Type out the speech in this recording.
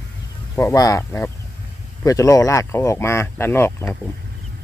เพราะว่านะครับ เพื่อจะล่อรากเขาออกมาด้านนอกนะครับผม